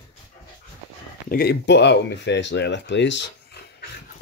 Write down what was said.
Now get your butt out of my face, Layla, please.